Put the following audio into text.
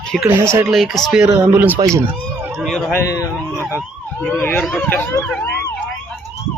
इकडे ह्या साईडला एक स्पेअर ॲम्ब्युलन्स पाहिजे ना. एअर आहे आता एअरपोर्टच्या.